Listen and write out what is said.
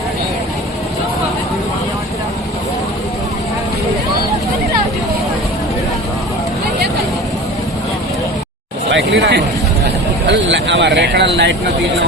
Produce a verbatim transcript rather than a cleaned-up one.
આમાં રેકડા લાઈટ નથી.